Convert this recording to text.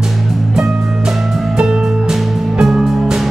(no speech)